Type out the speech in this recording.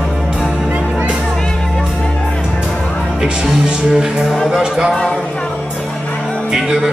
Ik zie ze daar staan, iedere.